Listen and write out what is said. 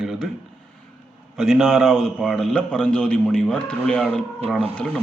16வது பாடலில் பரஞ்சோதி முனிவர் திருவிளையாடல் புராணத்தில்.